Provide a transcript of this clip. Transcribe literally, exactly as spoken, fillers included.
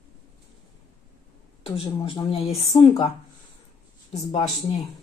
Тоже можно. У меня есть сумка с башней.